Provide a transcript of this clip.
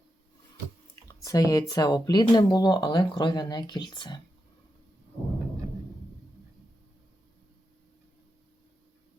Це яйце оплідне було, але кров'яне кільце.